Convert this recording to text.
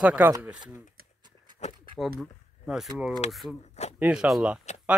Sakal. Versin. O məhsul olsun. İnşallah.